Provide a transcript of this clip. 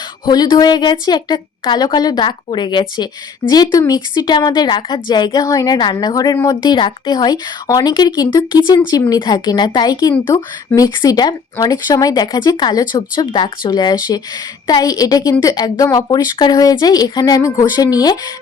হলুদ হয়ে গেছে, একটা কালো কালো দাগ পড়ে গেছে। যেহেতু মিক্সিটা আমাদের রাখার জায়গা হয় না, রান্নাঘরের মধ্যেই রাখতে হয়, অনেকের কিন্তু কিচেন চিমনি থাকে না, তাই কিন্তু মিক্সিটা অনেক সময় দেখা যায় কালো ছোপ ছোপ দাগ চলে আসে, তাই এটা কিন্তু একদম অপরিষ্কার হয়ে যায়। এখানে আমি ঘষে নিয়ে